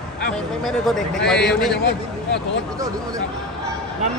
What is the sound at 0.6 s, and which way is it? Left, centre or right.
A man's voice, centre.